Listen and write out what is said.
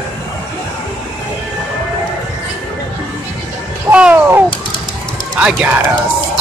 Whoa! I got us.